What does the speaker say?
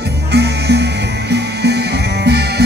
(no speech)